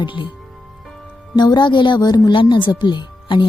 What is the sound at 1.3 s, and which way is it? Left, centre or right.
Speech, left.